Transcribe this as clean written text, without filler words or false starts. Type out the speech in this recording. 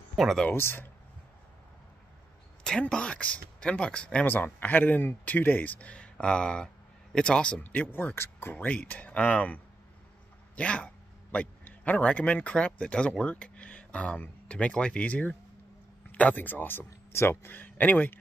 One of those. 10 bucks. 10 bucks. Amazon. I had it in 2 days. It's awesome. It works great. Yeah. Like, I don't recommend crap that doesn't work. To make life easier. That thing's awesome. So, anyway,